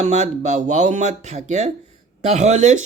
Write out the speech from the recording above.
মাদ বা ওয়াও মাদ থাকে তাহলে।